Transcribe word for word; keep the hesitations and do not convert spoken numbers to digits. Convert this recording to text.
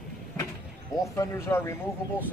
Both fenders are removable, so